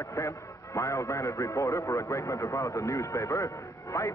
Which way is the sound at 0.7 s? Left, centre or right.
Left.